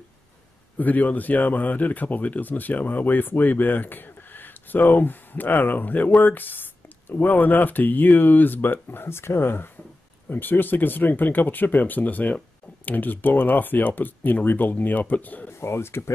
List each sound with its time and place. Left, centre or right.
0.7 s speech: left
15.6 s speech: left